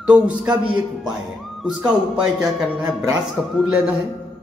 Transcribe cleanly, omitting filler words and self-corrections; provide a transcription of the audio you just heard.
तो उसका भी एक उपाय है। उसका उपाय क्या करना है, ब्रास कपूर लेना है।